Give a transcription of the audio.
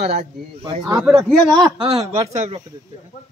आप रखिए ना। हाँ, व्हाट्सएप रख देते हैं।